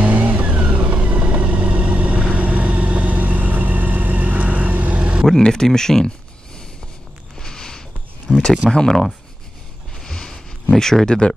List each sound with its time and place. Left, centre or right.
0.0 s vehicle: right
5.5 s speech: centre
7.3 s a sound: centre
8.3 s speech: right
8.6 s speech: centre
9.9 s a sound: centre
10.8 s speech: centre